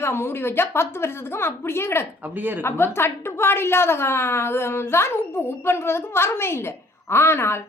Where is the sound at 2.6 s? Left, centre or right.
Left.